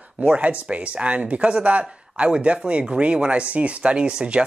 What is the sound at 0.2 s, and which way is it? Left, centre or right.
Speech, right.